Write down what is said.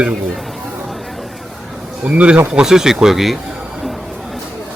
해주고 온누리 상품권 쓸 수 있고 여기.